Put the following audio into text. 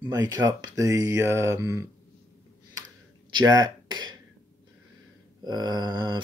Make up the jack,